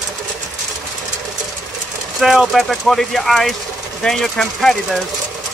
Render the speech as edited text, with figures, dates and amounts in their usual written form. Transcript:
Sell better quality ice than your competitors.